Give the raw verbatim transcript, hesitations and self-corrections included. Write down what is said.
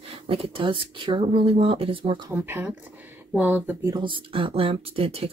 Like, it does cure really well. It is more compact. While the Beatles uh, lamp did take